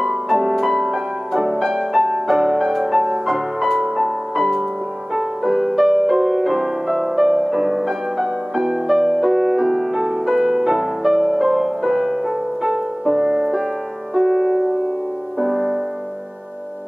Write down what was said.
(no speech)